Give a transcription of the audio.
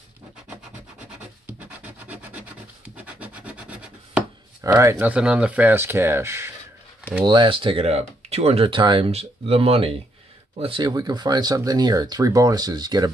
All right, nothing on the FastCash. Last ticket up. 200 times the money. Let's see if we can find something here. Three bonuses. Get a